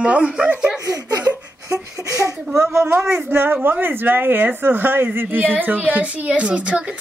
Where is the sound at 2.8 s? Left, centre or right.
Right.